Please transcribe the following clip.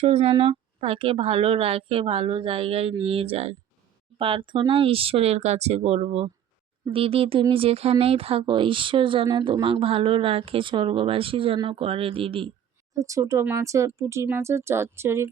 ঈশ্বর যেন তাকে ভালো রাখে, ভালো জায়গায় নিয়ে যায়, প্রার্থনা ঈশ্বরের কাছে করব। দিদি, তুমি যেখানেই থাকো, ঈশ্বর যেন তোমাকে ভালো রাখে, স্বর্গবাসী যেন করে দিদি। তো ছোটো মাছের, পুঁটি মাছের চচ্চড়ি।